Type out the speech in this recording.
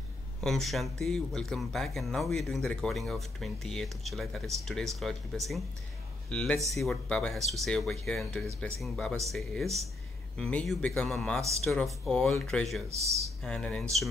Om Shanti, welcome back, and now we are doing the recording of 28th of July, that is today's Glory Blessing. Let's see what Baba has to say over here in today's blessing. Baba says, may you become a master of all treasures and an instrument.